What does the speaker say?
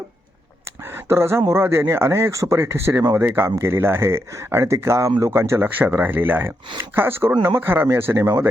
तर रझा मुराद यांनी अनेक सुपरहिट सिनेमामध्ये काम केलेलं आहे आणि ते काम लोकांच्या लक्षात राहिलेलं आहे. खास करून नमक हराम या सिनेमामध्ये.